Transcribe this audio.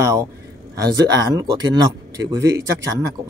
Vào dự án của Thiên Lộc thì quý vị chắc chắn là cũng.